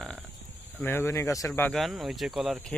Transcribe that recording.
Mahogany গাছের বাগান, ওই যে কলার ক্ষেত।